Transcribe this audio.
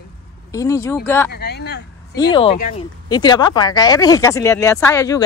Ini juga. Iyo. Ini tidak apa-apa, Kak Eri kasih lihat-lihat saya juga.